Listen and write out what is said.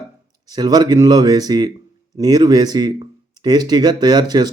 Silver గిన్నెలో వేసి నీరు వేసి టేస్టీగా తయారు చేసుకో.